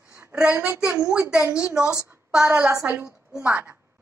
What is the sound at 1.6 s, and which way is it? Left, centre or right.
A woman's voice, centre.